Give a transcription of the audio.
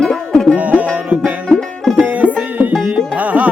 করবেন দেশি।